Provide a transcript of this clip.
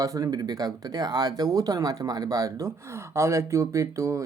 ಉಪವಾಸವನ್ನು ಬಿಡಬೇಕಾಗುತ್ತದೆ. ಆದರೆ ಊಟವನ್ನು ಮಾತ್ರ ಮಾಡಬಾರದು. ಅವಲಕ್ಕಿ, ಉಪ್ಪಿಟ್ಟು.